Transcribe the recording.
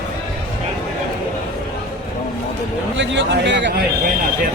મહેશભાઈના છે.